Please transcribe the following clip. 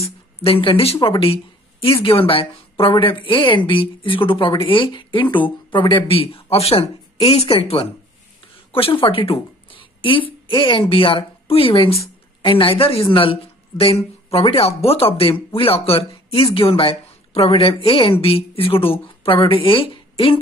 Then condition probability is given by probability of A and B is equal to probability A into probability of B. Option A is correct one. Question 42. If A and B are two events and neither is null, then probability of both of them will occur is given by probability of A and B is equal to probability A into